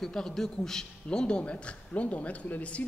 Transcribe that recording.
Par deux couches, l'endomètre ou les cellules.